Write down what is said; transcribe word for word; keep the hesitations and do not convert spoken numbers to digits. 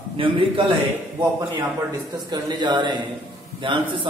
Numerical है वो अपन यहाँ पर डिस्कस करने जा रहे हैं। ध्यान से।